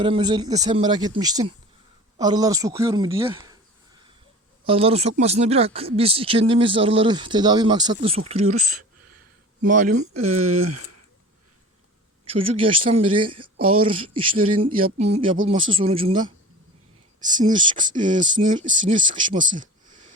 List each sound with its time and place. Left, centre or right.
0.0 s speech: centre
4.6 s speech: centre
9.6 s speech: right
10.0 s speech: right
12.2 s speech: right
12.5 s speech: centre
13.6 s speech: right
15.0 s speech: centre
18.6 s speech: right
19.1 s speech: centre